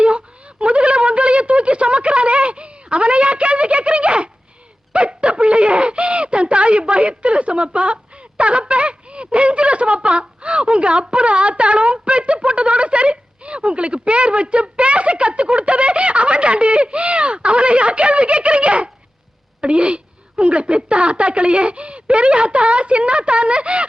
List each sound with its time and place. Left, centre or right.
0.6 s speech: right
4.9 s a sound: right
8.4 s a woman's voice: right